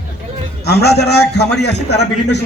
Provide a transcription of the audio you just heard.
আমরা যারা খামারি আছি তারা বিভিন্ন।